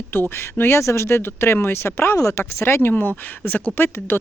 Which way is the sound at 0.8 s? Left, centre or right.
Left.